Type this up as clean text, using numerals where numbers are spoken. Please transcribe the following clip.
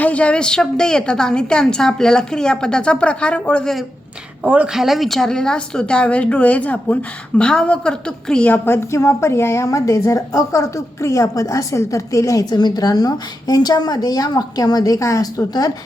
काही ज्यावेळेस शब्द येतात आणि त्यांचा आपल्याला क्रियापदाचा प्रकार ओळखायला विचारलेला असतो, त्यावेळेस डोळे झाकून भावकर्तृक क्रियापद किंवा पर्यायामध्ये जर अकर्तृक क्रियापद असेल तर ते लिहायचं. मित्रांनो, यांच्यामध्ये या वाक्यामध्ये काय असतो तर?